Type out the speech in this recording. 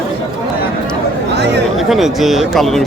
এখানে যে কালো রঙের।